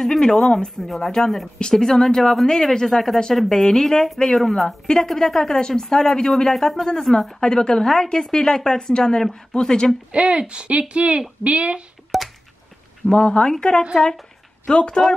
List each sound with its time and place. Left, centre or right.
0.0 s a woman's voice: centre
0.8 s a woman's voice: centre
10.1 s speech: right
12.1 s a sound: centre
13.1 s speech: left